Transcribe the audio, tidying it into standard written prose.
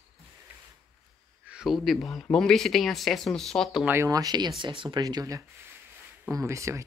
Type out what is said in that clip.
Show de bola. Vamos ver se tem acesso no sótão lá. Eu não achei acesso pra gente olhar. Vamos ver se vai.